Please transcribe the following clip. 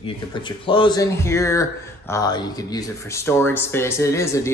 You can put your clothes in here. You could use it for storage space. It is a